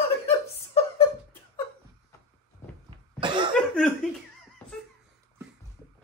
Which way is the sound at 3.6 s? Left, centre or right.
Centre.